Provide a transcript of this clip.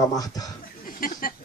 Kamahtaa.